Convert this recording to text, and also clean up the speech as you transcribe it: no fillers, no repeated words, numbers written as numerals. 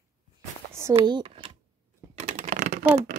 Sweet. But